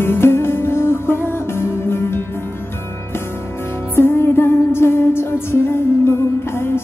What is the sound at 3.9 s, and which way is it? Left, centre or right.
Music, left.